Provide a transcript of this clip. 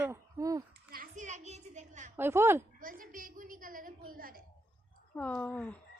হুম। রাশি লাগিয়েছে দেখলাম। ওই ফুল? বলছে বেগুনি কালারের ফুল ধরে। ও।